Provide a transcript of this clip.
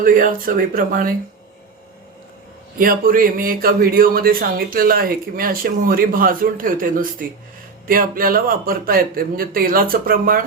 घालूया चवीप्रमाणे. यापूर्वी मी एका व्हिडिओमध्ये सांगितलेलं आहे की मी अशी मोहरी भाजून ठेवते नुसती, ती आपल्याला वापरता येते. म्हणजे तेलाचं प्रमाण.